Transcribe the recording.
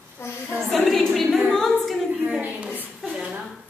Somebody tweeted, my mom's going to be there. Her name is Jenna.